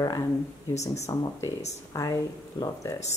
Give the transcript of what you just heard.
And using some of these. I love this.